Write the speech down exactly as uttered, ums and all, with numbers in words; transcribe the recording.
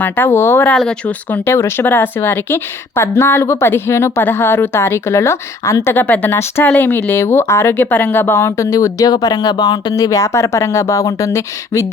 ఓవరాల్గా చూసుకుంటే వృషభ రాశి వారికి పద్నాలుగు, పదిహేను, పదహారు తారీఖులలో అంతగా పెద్ద నష్టాలేమీ లేవు. ఆరోగ్యపరంగా బాగుంటుంది, ఉద్యోగపరంగా బాగుంటుంది, వ్యాపార పరంగా బాగుంటుంది, విద్య.